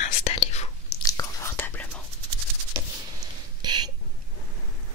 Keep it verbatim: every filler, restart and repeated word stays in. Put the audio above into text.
Installez-vous confortablement et.